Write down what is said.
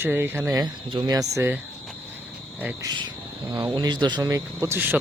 এখানে জমি আছে 19.25।